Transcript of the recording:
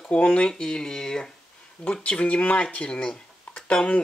Законы или будьте внимательны к тому,